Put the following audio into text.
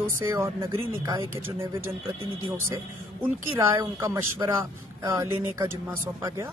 से और नगरीय निकाय के चुने हुए जनप्रतिनिधियों से उनकी राय, उनका मशवरा लेने का जिम्मा सौंपा गया।